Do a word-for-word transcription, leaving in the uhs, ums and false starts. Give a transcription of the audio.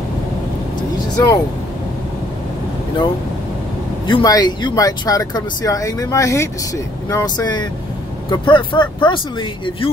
To each his own. You know, you might you might try to come to see our angling, might hate the shit. You know what I'm saying? Cause per, per, personally, if you